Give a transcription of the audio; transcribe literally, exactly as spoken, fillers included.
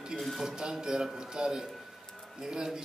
L'obiettivo importante era portare le grandi